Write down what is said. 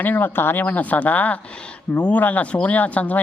ಮಾಡಿರುವ ಕಾರ್ಯವನ್ನು ಸದಾ ನೂರಲ್ಲ ಸೂರ್ಯ ಚಂದ್ರ.